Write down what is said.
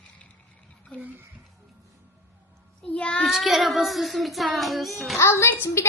Bakalım. Ya. Üç kere basıyorsun, bir tane alıyorsun. Allah için bir.